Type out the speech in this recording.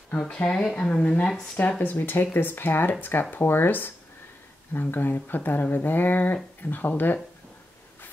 Okay, and then the next step is we take this pad, it's got pores, and I'm going to put that over there and hold it.